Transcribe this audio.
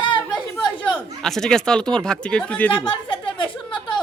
বেশি প্রয়োজন। আচ্ছা ঠিক আছে, তাহলে তোমার ভাগ থেকে একটু দিয়ে দিব। জাপান সেটে বেশি উন্নত।